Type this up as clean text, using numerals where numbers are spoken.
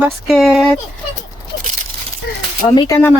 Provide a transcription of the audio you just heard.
Basket. O, Mika naman.